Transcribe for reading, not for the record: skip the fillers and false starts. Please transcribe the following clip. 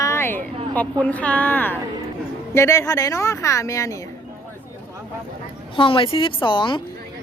ขอบคุณค่ะ อยากได้เท่าใดเนาะค่ะแม่นี่ ห้องไว้42